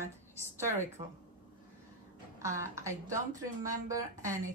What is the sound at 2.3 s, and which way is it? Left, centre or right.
A woman's voice, centre.